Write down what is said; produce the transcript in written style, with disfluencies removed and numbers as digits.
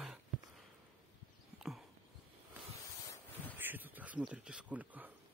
Вообще тут их, смотрите, сколько.